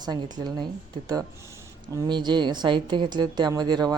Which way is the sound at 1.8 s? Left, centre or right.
Centre.